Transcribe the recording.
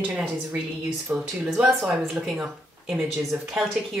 Internet is a really useful tool as well, so I was looking up images of Celtic.